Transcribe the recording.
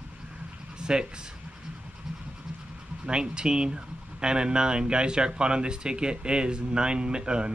6, 19, and a 9. Guys, jackpot on this ticket is 9